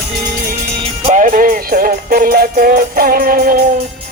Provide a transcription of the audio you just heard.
పరిశుద్ధుల కోసం.